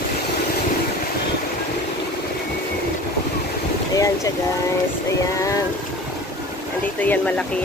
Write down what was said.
Ayan siya guys. Ayan. Andito yan, malaki.